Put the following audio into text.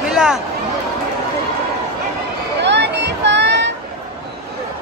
Mila. Tony.